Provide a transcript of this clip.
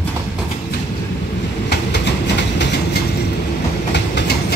(no speech)